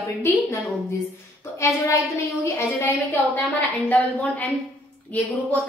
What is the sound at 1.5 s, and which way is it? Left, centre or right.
Speech, left.